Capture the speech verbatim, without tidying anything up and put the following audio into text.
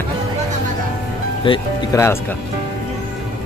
で、いくらですか？